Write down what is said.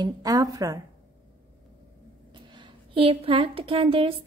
In April. He packed candles.